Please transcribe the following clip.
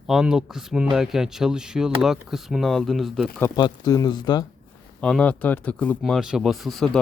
Unlock kısmındayken çalışıyor. Lock kısmını aldığınızda, kapattığınızda anahtar takılıp marşa basılsa da.